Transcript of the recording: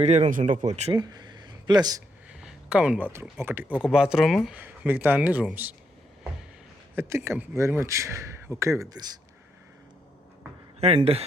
Media rooms ఉండకపోవచ్చు. Plus common bathroom ఒకటి, ఒక బాత్రూము, మిగతా అన్ని rooms. I think I'm very much okay with this. And